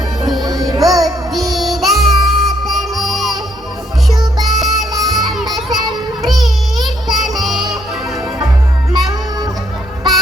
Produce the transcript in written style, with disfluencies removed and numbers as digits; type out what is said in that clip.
ಬುದ್ಧಿದಾತನೆ ಶುಭಾಲಾಂಬ ಸಂಪ್ರೀತನೆ.